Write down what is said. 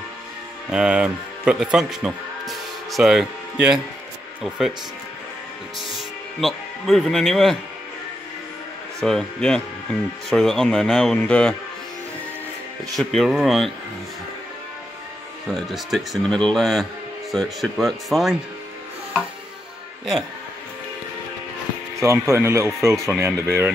But they're functional. So yeah, all fits. It's not moving anywhere. So yeah, I can throw that on there now and it should be alright. So it just sticks in the middle there, so it should work fine. Yeah. So I'm putting a little filter on the end of here.